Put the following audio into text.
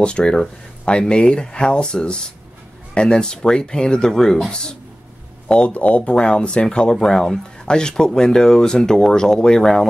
Illustrator. I made houses and then spray painted the roofs, all brown, the same color brown. I just put windows and doors all the way around.